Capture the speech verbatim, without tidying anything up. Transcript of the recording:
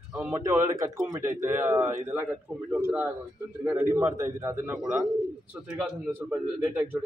ಮೊಟ್ಟೆ ಒಳಗಡೆ ಕಟ್ಕೊಂಡ್ಬಿಟ್ಟೈತೆ, ಇದೆಲ್ಲ ಕಟ್ಕೊಂಡ್ಬಿಟ್ಟು ಒಂಥರ ಆಗೋಗಿತ್ತು. ತಿರ್ಗಾ ರೆಡಿ ಮಾಡ್ತಾ ಇದ್ದೀನಿ ಅದನ್ನು ಕೂಡ. ಸೊ ತಿರ್ಗಾ ಅದನ್ನು ಸ್ವಲ್ಪ ಲೇಟಾಗಿ ಜೋಡಿ.